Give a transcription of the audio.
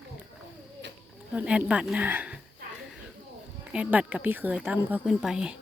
รถแอดบัตรนะ แอดบัตรกับพี่เขยตั้มก็ขึ้นไป